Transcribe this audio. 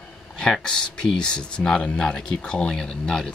Hex piece. It's not a nut. I keep calling it a nut.